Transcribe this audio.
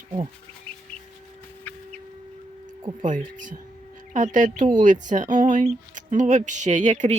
О, купаються. А те тулиться. Ой, ну вообще, як.